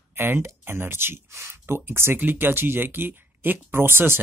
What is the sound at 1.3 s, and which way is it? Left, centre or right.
Speech, right.